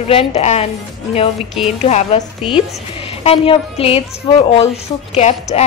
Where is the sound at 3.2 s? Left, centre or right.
Left.